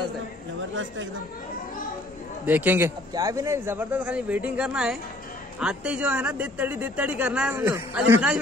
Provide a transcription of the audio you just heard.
जबरदस्त है एकदम। देखेंगे। अब क्या भी नहीं, जबरदस्त, खाली वेटिंग करना है। आते ही जो है ना देत तड़ी देत तड़ी करना है समझो। खाली इतना।